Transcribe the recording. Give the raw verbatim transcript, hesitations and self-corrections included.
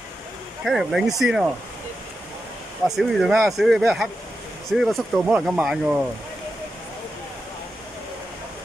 Kenneth 領先喎。啊，小雨做咩啊？小雨俾人黑，小雨個速度冇可能咁慢㗎喎。